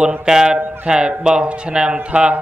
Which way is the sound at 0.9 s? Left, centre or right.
Right.